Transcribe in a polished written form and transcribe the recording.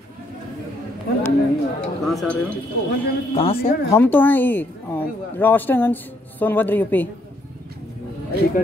कहाँ से आ रहे हो? कहाँ से? हम तो हैं रोशनगंज, सोनभद्र, यूपी।